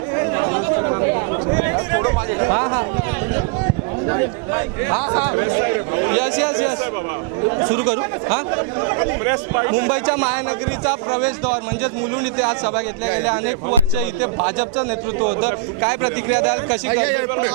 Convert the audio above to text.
हा, यस, सुरू करू. हा, मुंबईच्या मायानगरीचा प्रवेशद्वार म्हणजेच मुलुंड इथे आज सभा घेतल्या गेल्या. अनेक वर्ष इथे भाजपचं नेतृत्व होतं. काय प्रतिक्रिया द्याल, कशी?